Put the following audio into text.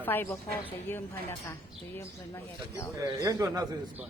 ไฟบ่พอจะยืมเพิ่นนะคะจะยืมเพิ่นมาเฮ็ดดอก Yeye ndio anazo hizo.